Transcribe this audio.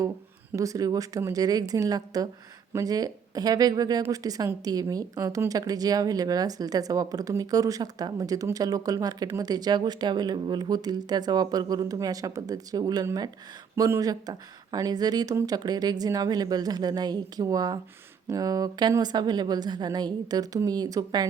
दुसरी गोष्ट म्हणजे रेक्झिन लागतं. म्हणजे ह्या वेगवेगळ्या गोष्टी सांगते मी. तुमच्याकडे जे अवेलेबल असेल त्याचा वापर तुम्ही करू शकता. म्हणजे तुमच्या लोकल मार्केटमध्ये ज्या गोष्टी अवेलेबल होतील त्याचा वापर करून तुम्ही अशा पद्धतीचे उलन मॅट बनवू शकता. आणि जरी तुमच्याकडे रेक्झिन अवेलेबल झालं नाही किंवा कॅनव्हास अवेलेबल झाला नाही, तर तुम्ही जो पॅन्ट.